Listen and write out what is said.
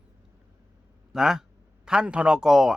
นะ ท่านธนก.